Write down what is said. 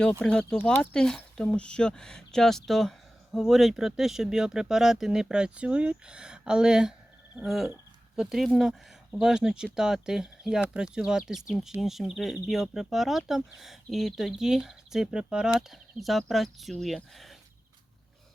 Його приготувати, тому що часто говорять про те, що біопрепарати не працюють, але потрібно уважно читати, як працювати з тим чи іншим біопрепаратом, і тоді цей препарат запрацює.